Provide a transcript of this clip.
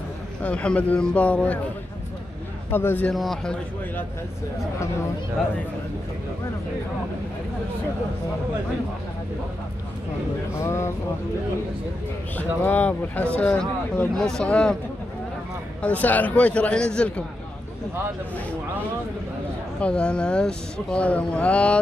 محمد بن مبارك، هذا زين واحد. الشباب والحسن، هذا أبو مصعب، هذا ساعة الكويتي راح ينزلكم. هذا انس وهذا معاذ.